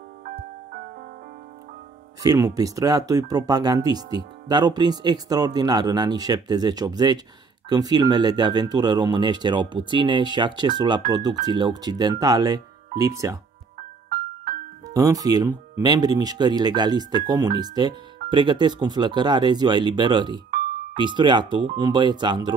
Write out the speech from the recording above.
Filmul Pistroiatu e propagandistic, dar o prins extraordinar în anii 70-80, când filmele de aventură românești erau puține și accesul la producțiile occidentale lipsea. În film, membrii mișcării legaliste comuniste pregătesc cu înflăcărare ziua eliberării. Pistroiatu, un băiețandru,